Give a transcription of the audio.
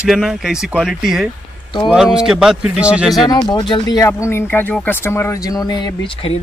लेना कैसी क्वालिटी है तो और उसके बाद फिर डिसीजन लेना। बहुत जल्दी अपन इनका जो कस्टमर जिन्होंने ये बीज खरीदा।